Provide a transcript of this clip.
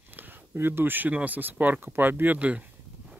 Ведущий нас из Парка Победы.